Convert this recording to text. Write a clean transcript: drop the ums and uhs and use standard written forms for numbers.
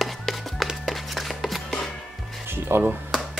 Chỉ ở luôn.